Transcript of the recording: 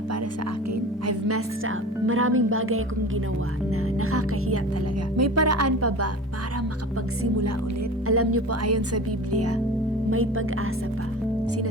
Para sa akin? I've messed up. Maraming bagay akong ginawa na nakakahiya talaga. May paraan pa ba para makapagsimula ulit? Alam niyo po, ayon sa Biblia, may pag-asa pa.